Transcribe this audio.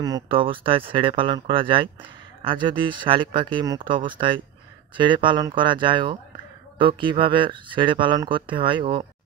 মুক্ত অবস্থায় ছেড়ে পালন করা যায়, আর যদি শালিক পাখি মুক্ত অবস্থায় ছেড়ে পালন করা যায়ও তো কীভাবে ছেড়ে পালন করতে হয় ও।